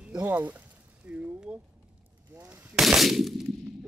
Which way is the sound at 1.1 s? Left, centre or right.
Centre.